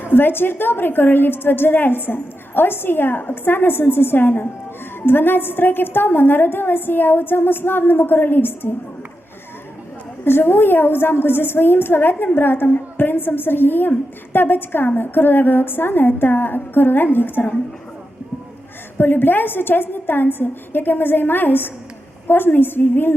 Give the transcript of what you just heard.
Вечір добрий, королівство Джерельце. Ось і я, Оксана Сонцесяйна. 12 років тому народилася я у цьому славному королівстві. Живу я у замку зі своїм славетним братом, принцем Сергієм, та батьками, королевою Оксаною та королем Віктором. Полюбляю сучасні танці, якими займаюсь кожний свій вільний.